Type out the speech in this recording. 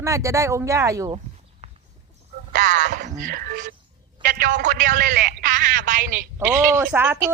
น่าจะได้องค์ย่าอยู่ จ้า จะจองคนเดียวเลยแหละ ถ้าห้าใบนี่ โอ้ สาธุ